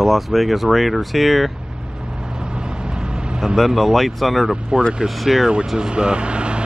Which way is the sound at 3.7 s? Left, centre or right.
Centre.